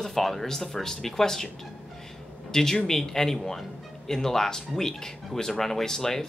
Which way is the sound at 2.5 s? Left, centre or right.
Centre.